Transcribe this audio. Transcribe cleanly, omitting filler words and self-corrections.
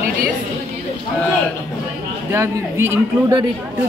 It is there we included it to.